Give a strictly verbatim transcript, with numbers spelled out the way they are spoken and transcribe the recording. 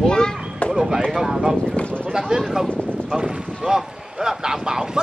Có độ gãy không? Không. Có răng chết hay không? Không, đúng không? Đó là đảm bảo.